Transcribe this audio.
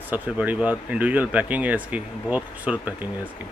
सबसे बड़ी बात इंडिविजुअल पैकिंग है इसकी, बहुत खूबसूरत पैकिंग है इसकी।